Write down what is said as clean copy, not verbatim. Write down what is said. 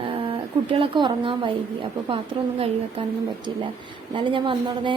കുട്ടികളൊക്കെ ഉറങ്ങാൻ വൈകി, അപ്പോൾ പാത്രമൊന്നും കഴുകി വെക്കാനൊന്നും പറ്റിയില്ല. എന്നാലും ഞാൻ വന്ന ഉടനെ.